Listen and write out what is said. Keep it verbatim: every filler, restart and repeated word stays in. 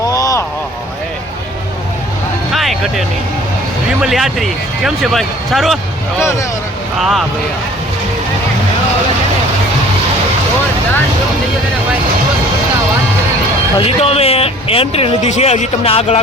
ઓહો, હે કાંઈ ઘટે નહીં. વિમલ યાત્રી કેમ છે ભાઈ? સારું? હા ભાઈ, હા. હજી તો અમે એન્ટ્રી લીધી છે, હજી તમને આગળ.